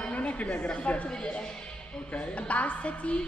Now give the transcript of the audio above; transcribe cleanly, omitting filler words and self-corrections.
Non è che mi ha Ti faccio vedere. Ok. Abbassati.